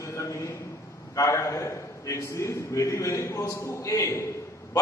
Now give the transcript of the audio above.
Meaning काय आहे? X is very very close to A.